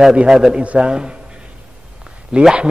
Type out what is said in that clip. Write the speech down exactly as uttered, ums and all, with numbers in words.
هذا الإنسان ليحمل.